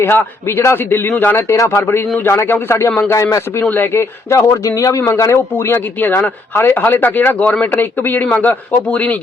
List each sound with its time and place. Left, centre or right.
0.0 s a man's voice: left
3.6 s a man's voice: left
4.3 s a man's voice: left; by 9.1 s centre